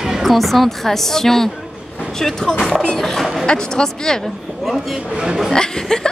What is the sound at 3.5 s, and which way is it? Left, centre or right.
Speech, centre.